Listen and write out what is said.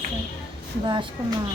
Das Kumar.